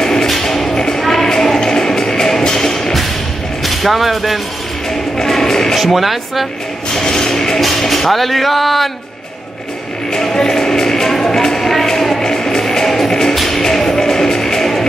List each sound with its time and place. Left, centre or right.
0.0 s music: centre
1.0 s a sound: centre
1.8 s music: centre
3.6 s speech: centre
5.2 s music: centre
5.8 s speech: centre
6.9 s music: centre
7.6 s speech: centre
10.1 s music: left